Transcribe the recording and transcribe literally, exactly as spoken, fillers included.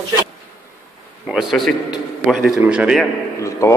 مؤسسة وحدة المشاريع للطوارئ.